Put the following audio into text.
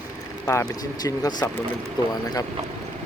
ปลาเป็นชิ้นๆก็สับลงเป็นตัวนะครับ